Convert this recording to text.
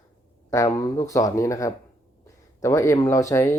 ตามลูกศรนี้นะครับ แต่ว่า M เราใช้